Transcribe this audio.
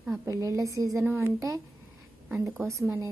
ఆ పెళ్ళిళ్ళ సీజను అంటే అందుకోసం.